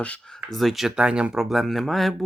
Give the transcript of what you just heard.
З читанням проблем не має бути.